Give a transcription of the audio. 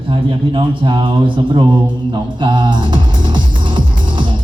ทายไปยังพี่น้องชาวสำโรงหนองกา